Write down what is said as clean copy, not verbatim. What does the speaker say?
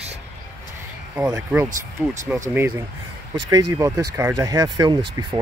Oh, that grilled food smells amazing. What's crazy about this car is I have filmed this before.